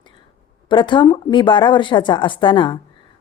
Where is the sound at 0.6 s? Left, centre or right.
Centre.